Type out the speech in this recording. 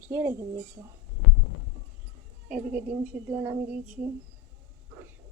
রেখে দিয়েছি। এদিকে ডিম সিদ্ধ নামিয়ে দিয়েছি।